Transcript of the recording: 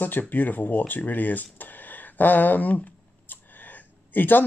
Such a beautiful watch, it really is. He done